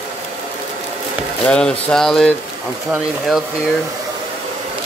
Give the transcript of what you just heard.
I got another salad. I'm trying to eat healthier.